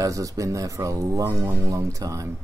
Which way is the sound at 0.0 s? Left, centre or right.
Right.